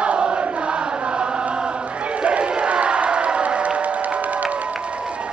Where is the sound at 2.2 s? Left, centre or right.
Right.